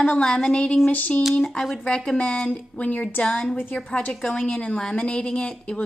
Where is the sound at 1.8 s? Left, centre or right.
Centre.